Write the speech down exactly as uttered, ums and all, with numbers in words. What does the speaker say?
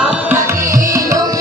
আপনাকে।